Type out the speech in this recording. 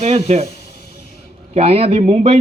એ છે કે અહીંયાથી મુંબઈ.